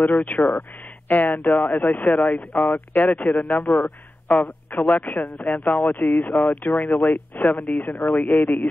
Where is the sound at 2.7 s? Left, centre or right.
Left.